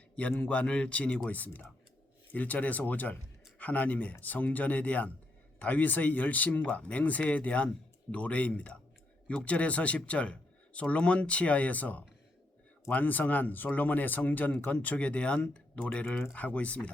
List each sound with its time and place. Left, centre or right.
0.2 s speech: left